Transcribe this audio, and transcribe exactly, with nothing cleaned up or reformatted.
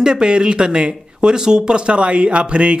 പേരിൽ തന്നെ ഒരു സൂപ്പർ സ്റ്റാറായി അഭിനയിക്കുന്ന.